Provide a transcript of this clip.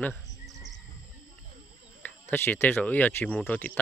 Tab sis tej zaum wb yuav tsis mus rau tim.